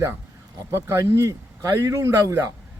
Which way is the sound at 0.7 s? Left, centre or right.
Right.